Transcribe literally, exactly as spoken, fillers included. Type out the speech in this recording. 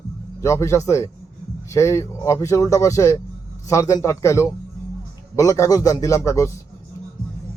যে অফিস আছে, সেই অফিসের উল্টা পাশে সার্জেন্ট আটকাইলো, বললো কাগজ দেন, দিলাম কাগজ।